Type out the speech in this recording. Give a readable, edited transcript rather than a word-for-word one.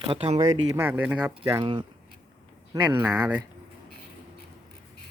เขาทำไว้ดีมากเลยนะครับ อย่าง แน่นหนาเลย